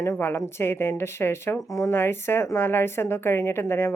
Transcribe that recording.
വളം ചെയ്തതിന്റെ ശേഷം 3 ആഴ്ച 4 ആഴ്ച എന്തോ കഴിഞ്ഞിട്ട് എന്താ.